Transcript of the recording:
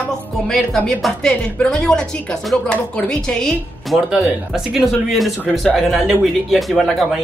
Vamos a comer también pasteles, pero no llegó la chica, solo probamos corviche y mortadela. Así que no se olviden de suscribirse al canal de Willy y activar la campanita.